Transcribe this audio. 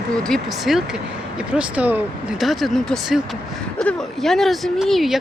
Було дві посилки і просто не дати одну посилку. Ну, типу, я не розумію, як.